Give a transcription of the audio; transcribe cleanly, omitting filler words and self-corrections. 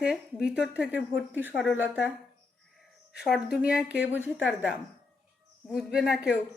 ভিতর থেকে ভর্তি সরলতা। শর্ট দুনিয়ায় কে বোঝে তার দাম, বুঝবে না কেউ।